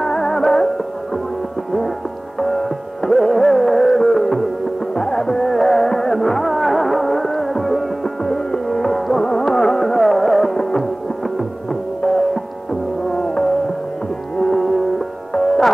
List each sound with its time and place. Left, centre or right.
0.0 s music: centre
2.4 s music: centre
10.5 s music: centre
12.0 s music: centre
14.6 s music: centre